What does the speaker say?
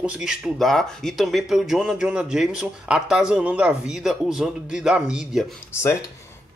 Conseguir estudar, e também pelo Jonah Jameson atazanando a vida usando da mídia, certo?